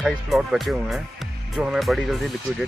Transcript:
28 plot बचे हुए हैं जो हमें बड़ी जल्दी लिक्विडेट।